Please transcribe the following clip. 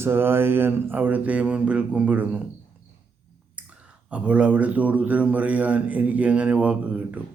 സഹായകൻ അവിടുത്തെ മുൻപിൽ കുമ്പിടുന്നു. അപ്പോൾ അവിടുത്തോട് ഉത്തരം പറയാൻ എനിക്ക് എങ്ങനെ വാക്ക് കിട്ടും?